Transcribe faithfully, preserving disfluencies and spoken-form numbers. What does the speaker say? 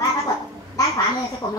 ว่าถ้ากดด้านขวามือคือปุ่ม